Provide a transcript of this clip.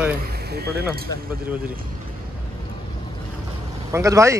ये पड़ी ना बजरी बजरी। पंकज भाई।